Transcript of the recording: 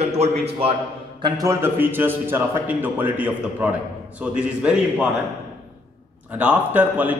Control means what? Control the features which are affecting the quality of the product. So this is very important. And after quality